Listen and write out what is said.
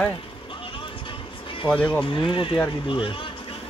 है। और देखो मींगो तैयार कीधु है।